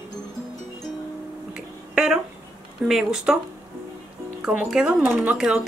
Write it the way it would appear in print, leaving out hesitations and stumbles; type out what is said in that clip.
Okay. Pero me gustó cómo quedó, no quedó.